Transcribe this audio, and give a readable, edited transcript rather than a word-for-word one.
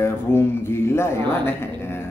Room ගිහිල්ලා ඒවා නැහැ.